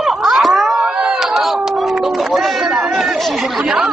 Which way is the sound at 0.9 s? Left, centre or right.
Centre.